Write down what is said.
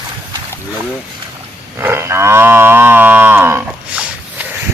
ഉള്ളത്.